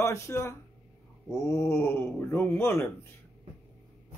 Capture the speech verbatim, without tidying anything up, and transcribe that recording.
Russia? Oh, we don't want it.